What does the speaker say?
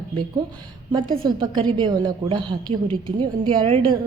ಹಾಕಬೇಕು. ಮತ್ತು ಸ್ವಲ್ಪ ಕರಿಬೇವನ್ನು ಕೂಡ ಹಾಕಿ ಹುರಿತೀನಿ. ಒಂದು ಎರಡು.